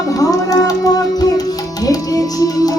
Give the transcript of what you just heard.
ভরা পথে হেঁটেছি।